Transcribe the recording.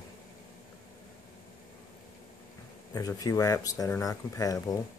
There's a few apps that are not compatible.